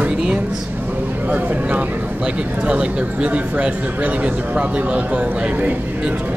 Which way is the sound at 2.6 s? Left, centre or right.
Right.